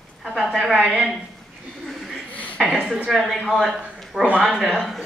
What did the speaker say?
How about that ride in? I guess that's why they call it Rwanda.